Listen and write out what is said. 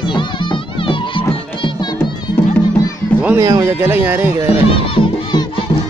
Wang ni yang ya geleng ya re.